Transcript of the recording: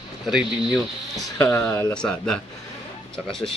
revenue sa Lazada. Tsaka sa